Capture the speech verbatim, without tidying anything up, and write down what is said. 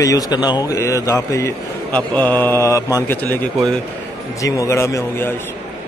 Use करना हो, जहाँ पे आप आ, मान के चले कि कोई जिम वगैरह में हो गया।